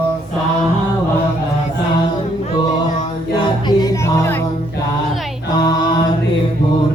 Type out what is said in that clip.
sāvakasaṅgho, yadidaṃ cattāri